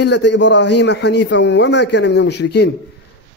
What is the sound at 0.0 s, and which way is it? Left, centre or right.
A man's voice, left.